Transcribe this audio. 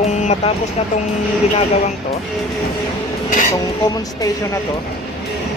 Kung matapos na tong ginagawang to, itong common station na to,